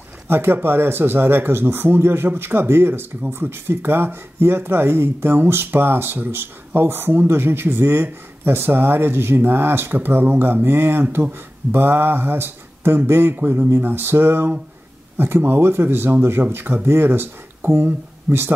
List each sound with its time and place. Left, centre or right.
0.3 s speech: right